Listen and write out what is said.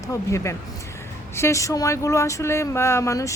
ভেবেন। শেষ সময়গুলো আসলে মানুষ।